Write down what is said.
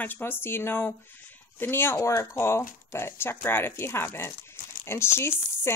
Most of you know the Nia Auracle, but check her out if you haven't. And she sent